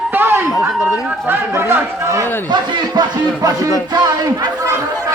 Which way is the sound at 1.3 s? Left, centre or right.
Right.